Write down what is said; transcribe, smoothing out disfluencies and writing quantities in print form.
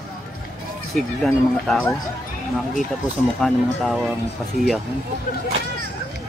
Sigla ng mga tao. Makikita po sa mukha ng mga tao ang kasiyahan.